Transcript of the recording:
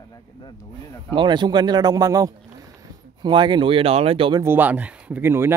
Ngon này xung quanh là đồng bằng không? Ngoài cái núi ở đó là chỗ bên Vụ Bản này, cái núi này.